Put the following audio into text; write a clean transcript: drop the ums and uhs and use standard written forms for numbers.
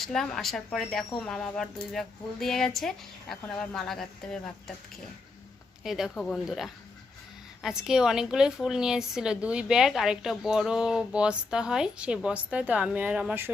আসলাম, আসার পরে দেখো মামা আবার দুই ব্যাগ ফুল দিয়ে গেছে। এখন আবার মালা গাঁথতে হবে ভাত টাত খেয়ে। এই দেখো বন্ধুরা, আজকে অনেকগুলোই ফুল নিয়ে এসেছিলো, দুই ব্যাগ আর একটা বড় বস্তা হয়, সেই বস্তায় তো আমি আর আমার।